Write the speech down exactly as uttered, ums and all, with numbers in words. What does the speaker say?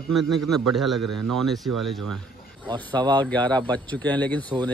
में इतने कितने बढ़िया लग रहे हैं नॉन एसी वाले जो हैं। और सवा ग्यारह बज चुके हैं, लेकिन सोने।